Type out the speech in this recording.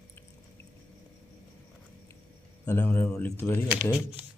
তাহলে আমরা লিখতে পারি, অতএব।